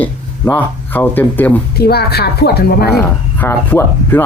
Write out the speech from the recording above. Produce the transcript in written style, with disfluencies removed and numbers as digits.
เนาะ เข้าเต็มๆ ที่ว่าขาดพรวดหั่นบ่มา ขาดพรวดพี่น้อง